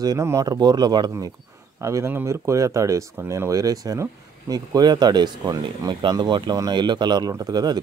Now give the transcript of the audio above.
అయినా మోటార్ బోర్లో పడదు మీకు. ఆ విధంగా మీరు కొరియా తాడు వేసుకోండి. నేను వైర్ వేసాను, మీకు కొరియా తాడు వేసుకోండి. మీకు అందుబాటులో ఉన్న ఎల్లో కలర్లో ఉంటుంది కదా, అది.